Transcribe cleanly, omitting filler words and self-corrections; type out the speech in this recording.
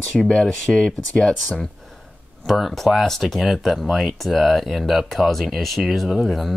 Too bad a shape. It's got some burnt plastic in it that might end up causing issues, but other than